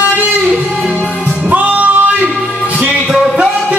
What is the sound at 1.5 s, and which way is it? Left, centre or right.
Music, right.